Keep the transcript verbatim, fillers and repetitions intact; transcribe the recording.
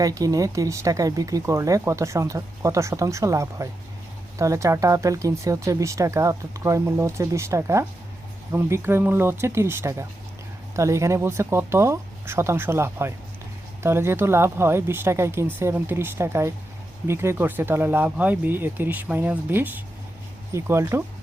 টাকায় কিনে তিরিশ টাকায় বিক্রি করলে কত কত শতাংশ লাভ হয়? তাহলে চারটা আপেল কিনছে হচ্ছে বিশ টাকা, অর্থাৎ ক্রয় মূল্য হচ্ছে বিশ টাকা এবং বিক্রয় মূল্য হচ্ছে তিরিশ টাকা। তাহলে এখানে বলছে কত শতাংশ লাভ হয়। তাহলে যেহেতু লাভ হয়, বিশ টাকায় কিনছে এবং তিরিশ টাকায় বিক্রয় করছে, তাহলে লাভ হয় বি তিরিশ মাইনাস বিশ ইকুয়াল টু।